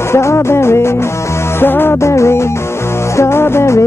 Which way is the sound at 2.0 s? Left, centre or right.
Left.